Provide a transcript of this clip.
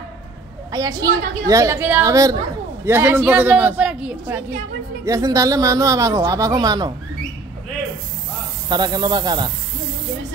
A Yashin, que le ha quedado. A ver, Yasin un poquito más. Por aquí, por aquí. Yasin, dale mano abajo, abajo mano. Para que no va cara.